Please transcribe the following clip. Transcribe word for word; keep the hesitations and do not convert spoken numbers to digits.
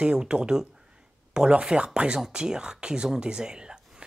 Autour d'eux pour leur faire pressentir qu'ils ont des ailes.